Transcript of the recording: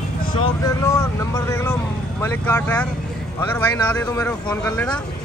Shop देख लो, number देख लो, Malik car tyre. अगर भाई ना दे तो मेरे को फ़ोन कर लेना।